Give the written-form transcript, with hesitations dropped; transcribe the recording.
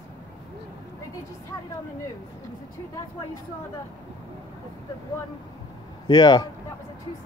They just had it on the news. It was a two. That's why you saw the one. Yeah. That was a two.